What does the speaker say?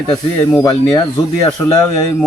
এই মোবাইল নিয়ে যদি আসলে এই।